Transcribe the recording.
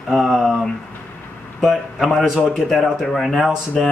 But I might as well get that out there right now, so then